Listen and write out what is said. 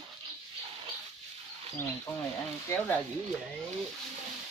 Ừ, con này ăn kéo ra dữ vậy.